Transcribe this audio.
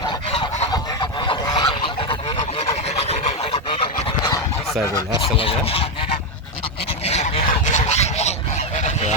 Saibol, hasta laga.